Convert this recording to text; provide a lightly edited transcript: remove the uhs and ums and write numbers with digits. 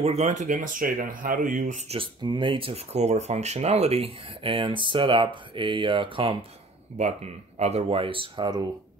We're going to demonstrate on how to use just native Clovyr functionality and set up a comp button. Otherwise, how to